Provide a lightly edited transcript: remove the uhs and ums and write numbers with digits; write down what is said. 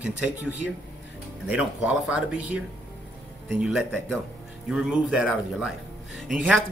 Can take you here and they don't qualify to be here, then you let that go. You remove that out of your life. And you have to